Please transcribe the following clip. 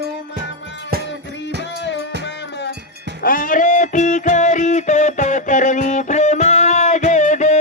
मामा, ओ श्री बाळू मामा, आरती करीतो तो चरणी प्रेमा जय.